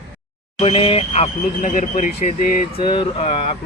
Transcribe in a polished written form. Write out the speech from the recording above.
पणे अकलूज नगर परिषदेचं.